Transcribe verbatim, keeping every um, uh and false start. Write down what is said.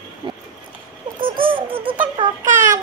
দিদি, দিদি তো বোকা।